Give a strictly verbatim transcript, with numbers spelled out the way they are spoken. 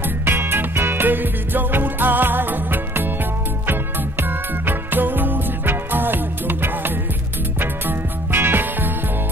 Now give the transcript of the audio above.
Baby, don't I? Don't I, don't I?